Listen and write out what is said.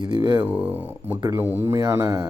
இதுவே முற்றிலும் உண்மையான.